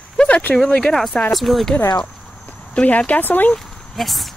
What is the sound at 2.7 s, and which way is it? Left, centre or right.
Speech, left.